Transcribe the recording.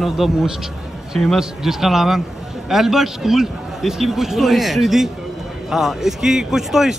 Of the most famous, जिसका नाम है एल्बर्ट स्कूल। इसकी भी कुछ तो हिस्ट्री थी। हाँ, इसकी कुछ तो।